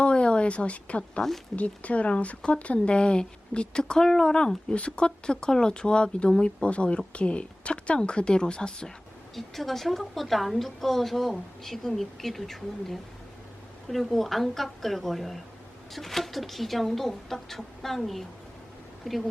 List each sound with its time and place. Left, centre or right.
0.0 s a woman's voice: left
4.7 s speech: left
9.3 s a woman's voice: centre